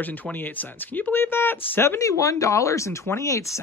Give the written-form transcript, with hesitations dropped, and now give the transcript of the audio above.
Can you believe that? $71.28?